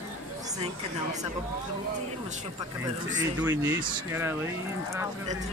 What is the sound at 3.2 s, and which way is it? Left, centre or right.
Speech, centre.